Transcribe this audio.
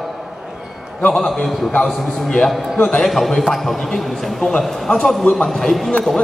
因為可能佢要調教少少嘢啊，因為第一球佢發球已經唔成功啦。阿初會問題喺邊一度咧？